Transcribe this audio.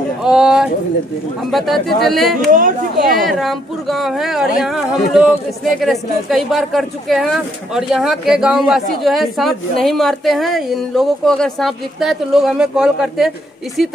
और हम बताते चले, ये रामपुर गांव है और यहाँ हम लोग स्नेक रेस्क्यू कई बार कर चुके हैं और यहाँ के गांववासी जो है सांप नहीं मारते हैं। इन लोगों को अगर सांप दिखता है तो लोग हमें कॉल करते हैं। इसी।